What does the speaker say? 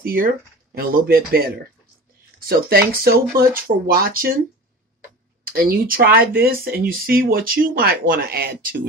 And a little bit better. So thanks so much for watching. And you try this and you see what you might want to add to